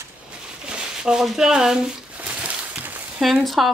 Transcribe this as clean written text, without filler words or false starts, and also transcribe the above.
All done. Pentaco.